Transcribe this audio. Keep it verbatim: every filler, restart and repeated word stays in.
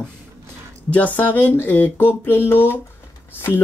Ya saben, eh, cómprenlo si lo